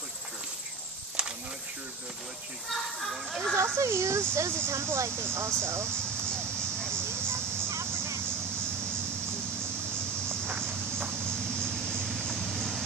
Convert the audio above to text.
Church. I'm not sure if that lets you. It was also used as a temple, I think, also.